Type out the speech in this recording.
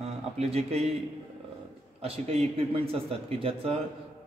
आपले जे काही असे काही इक्विपमेंट्स असतात की ज्याचा.